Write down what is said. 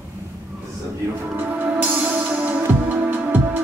This is a beautiful room.